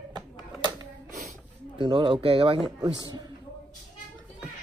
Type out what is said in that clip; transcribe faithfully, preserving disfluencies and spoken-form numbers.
Tương đối là ok các bác nhé. Ui.